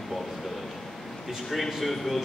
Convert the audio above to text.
People of his village. He screams to his village.